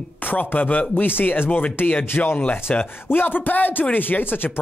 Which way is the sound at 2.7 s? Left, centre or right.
Left.